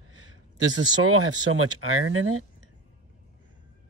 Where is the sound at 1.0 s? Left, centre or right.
Right.